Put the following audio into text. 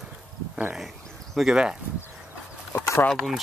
Alright, look at that. A problem.